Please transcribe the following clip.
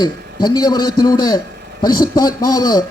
കന്യകമറിയത്തിലൂടെ പരിശുദ്ധാത്മാവ്.